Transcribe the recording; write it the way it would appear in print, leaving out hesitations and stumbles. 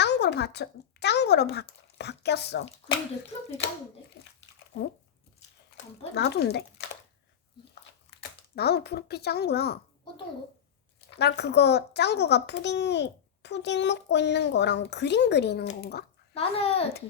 짱구로 바뀌었어. 그리고 내 프로필 짱구인데? 어? 안 빠져. 나도인데? 나도 프로필 짱구야. 어떤 거? 나 그거 짱구가 푸딩 먹고 있는 거랑 그림 그리는 건가? 나는.